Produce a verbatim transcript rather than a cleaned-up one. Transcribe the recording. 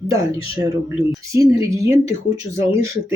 Далі що я роблю? Всі інгредієнти хочу залишити.